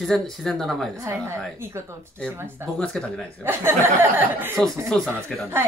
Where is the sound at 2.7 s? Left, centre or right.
Centre.